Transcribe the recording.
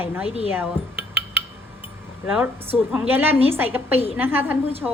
น้อยเดียว แล้วสูตรของยายแลมนี้ใส่กะปินะคะ ท่านผู้ช